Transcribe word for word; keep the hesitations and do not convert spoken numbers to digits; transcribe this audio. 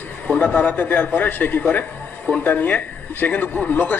ফোনটা তার হাতে দেওয়ার পরে সে কি করে, ফোনটা নিয়ে সে কিন্তু লোকের।